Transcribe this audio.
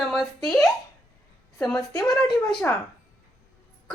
समजते? समजते मराठी भाषा?